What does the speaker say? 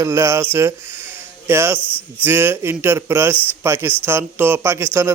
লেখা আছে SJ enterprise Pakistan. তো পাকিস্তানের।